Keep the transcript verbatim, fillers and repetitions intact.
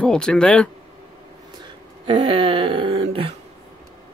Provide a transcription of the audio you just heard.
Volts in there, and.